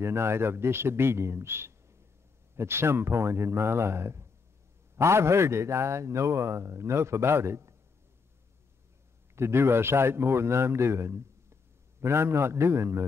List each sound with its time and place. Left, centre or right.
0.0 s a man's voice: right
9.3 s a man's voice: right